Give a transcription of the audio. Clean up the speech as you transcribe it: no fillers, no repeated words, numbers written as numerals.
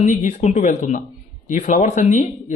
అన్ని గీసుకుంటూ వెళ్తున్నా. ఈ ఫ్లవర్స్ అన్ని.